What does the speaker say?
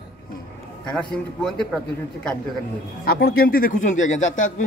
ତାଙ୍କର ସେମିତି କୁହନ୍ତି, ପ୍ରତିଶ୍ରୁତି କାର୍ଯ୍ୟକାରୀ ହୁଏନି। ଆପଣ କେମିତି ଦେଖୁଛନ୍ତି ଆଜ୍ଞା ଯାତାୟାତ ପାଇଁ?